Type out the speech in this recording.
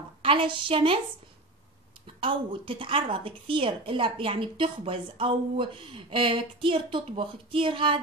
على الشمس أو تتعرض كثير إلى يعني بتخبز أو كثير تطبخ كثير.